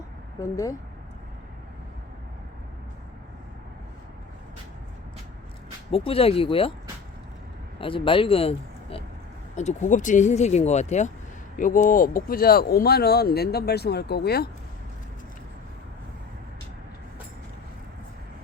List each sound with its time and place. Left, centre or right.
0.3 s a woman's voice: centre
5.9 s speech: left
7.8 s speech: left